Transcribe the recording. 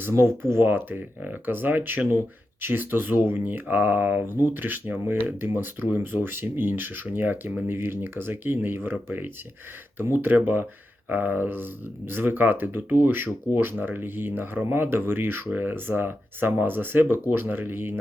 Змавпувати козаччину чисто зовні, а внутрішньо ми демонструємо зовсім інше, що ніякі ми не вільні козаки, не європейці. Тому треба звикати до того, що кожна релігійна громада вирішує сама за себе, кожна релігійна.